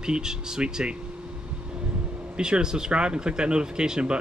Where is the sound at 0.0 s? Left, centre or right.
Centre.